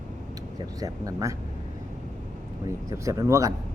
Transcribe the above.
แซ่บๆ กันมา มื้อนี้แซ่บๆ นัวๆ กัน